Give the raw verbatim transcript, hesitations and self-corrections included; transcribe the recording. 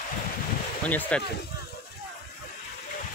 No niestety.